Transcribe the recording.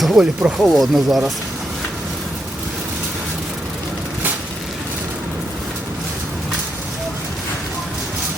Доволі прохолодно зараз.